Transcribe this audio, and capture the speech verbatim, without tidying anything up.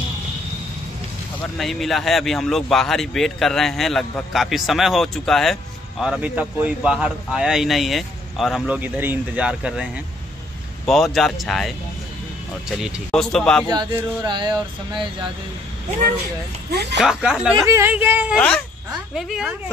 खबर नहीं मिला है, अभी हम लोग बाहर ही वेट कर रहे हैं। लगभग काफ़ी समय हो चुका है और अभी तक कोई बाहर आया ही नहीं है और हम लोग इधर ही इंतज़ार कर रहे हैं। बहुत ज़्यादा अच्छा है। और चलिए ठीक दोस्तों, बाबू ज़्यादा रो रहा है और समय ज़्यादा हो गया है। का का बेबी हो गए, बेबी हो गए।